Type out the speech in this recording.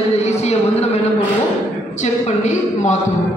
இந்த ECM வந்து நம்ம என்ன பண்ணுவோம், செக் பண்ணி மாற்றுவோம்.